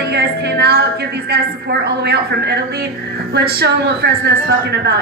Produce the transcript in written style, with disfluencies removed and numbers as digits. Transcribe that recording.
You guys came out, give these guys support all the way out from Italy. Let's show them what Fresno's fucking about.